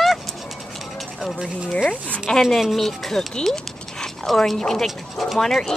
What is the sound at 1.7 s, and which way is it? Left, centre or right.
Speech, left.